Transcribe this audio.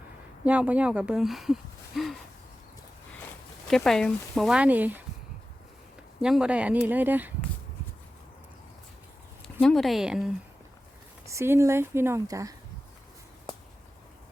เหย้าบ่เหย้ากับเบิง เก็บไปเมื่อวานนี่ ยังบ่ได้อันนี้เลยเด้อ ยังบ่ได้อัน ซีนเลยพี่น้องจ้ะ